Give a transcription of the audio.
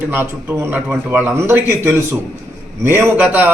నా చుట్టూ ఉన్నటువంటి వాళ్ళందరికీ తెలుసు. మేము గత